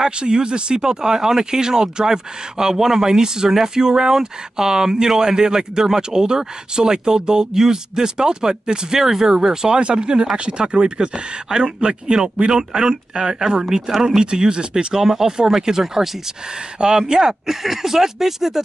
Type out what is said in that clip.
Actually use this seatbelt on occasion. I'll drive one of my nieces or nephew around, you know, and they're much older, so like they'll use this belt, but it's very, very rare. So honestly, I'm going to actually tuck it away because I don't like, you know, I don't need to use this basically. All four of my kids are in car seats. Yeah, so that's basically it.